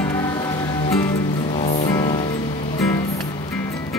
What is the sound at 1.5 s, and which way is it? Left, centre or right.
Music, centre.